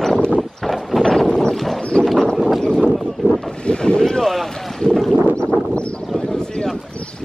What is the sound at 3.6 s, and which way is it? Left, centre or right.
Boat, left.